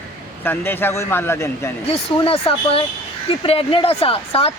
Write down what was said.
संदेशाकूय मारला तेंच्यांनी. जी सून आसा पळय ती प्रेग्नेंट आसा, 7.